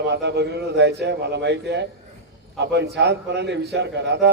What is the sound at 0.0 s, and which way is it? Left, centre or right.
A man's voice, right.